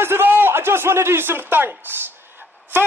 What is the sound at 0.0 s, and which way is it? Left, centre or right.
A man's voice, right.